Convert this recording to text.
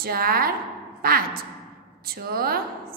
4, 5, 6.